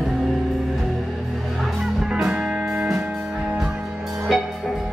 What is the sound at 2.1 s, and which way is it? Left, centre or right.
Music, centre.